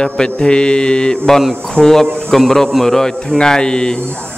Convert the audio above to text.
ពិធីបុណ្យខួបគម្រប់100ថ្ងៃ។